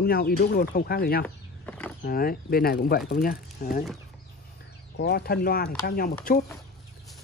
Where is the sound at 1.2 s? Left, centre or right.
Centre.